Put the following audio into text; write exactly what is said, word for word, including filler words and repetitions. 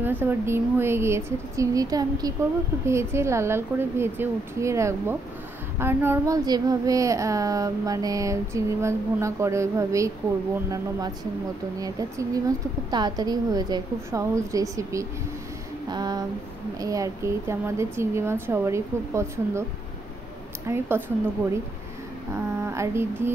মাছ আবার ডিম হয়ে গিয়েছে। তো চিংড়িটা আমি কী করবো, একটু ভেজে লাল লাল করে ভেজে উঠিয়ে রাখবো। আর নর্মাল যেভাবে মানে চিংড়ি মাছ ভুনা করে ওইভাবেই করবো, অন্যান্য মাছের মতনই। এটা চিংড়ি মাছ তো খুব তাড়াতাড়ি হয়ে যায়, খুব সহজ রেসিপি এই আর কি। আমাদের চিংড়ি মাছ সবারই খুব পছন্দ, আমি পছন্দ করি। আর রিদ্ধি।